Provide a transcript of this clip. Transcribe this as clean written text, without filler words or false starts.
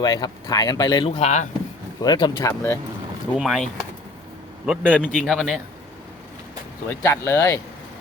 ไวครับ ถ่ายกันไปเลยลูกค้า สวยฉ่ำๆเลย ดูไหม รถเดินจริงๆครับอันนี้ สวยจัดเลย